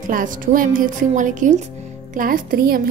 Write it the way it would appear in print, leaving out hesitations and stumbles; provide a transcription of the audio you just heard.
Class 2 MHC molecules, class 3